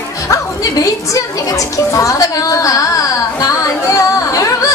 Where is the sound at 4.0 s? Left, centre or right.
Left.